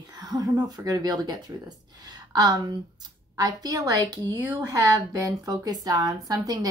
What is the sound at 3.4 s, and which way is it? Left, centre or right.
A woman's voice, right.